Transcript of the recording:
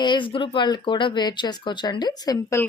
Age group వాళ్ళు కూడా wear చేసుకోవచ్చు అండి. సింపుల్.